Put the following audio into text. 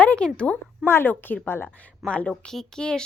এবারে কিন্তু মা লক্ষ্মীর পালা। মা লক্ষ্মীকে।